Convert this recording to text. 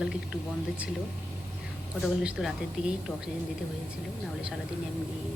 কালকে একটু বন্ধ ছিল, গতকালকে শুধু রাতের দিকেই একটু অক্সিজেন দিতে হয়েছিল, নাহলে সারাদিন এমনি।